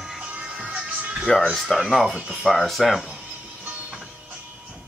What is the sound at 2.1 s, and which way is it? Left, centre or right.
Speech, right.